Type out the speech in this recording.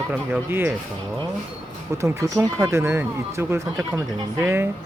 그럼 여기에서 보통 교통카드는 이쪽을 선택하면 되는데,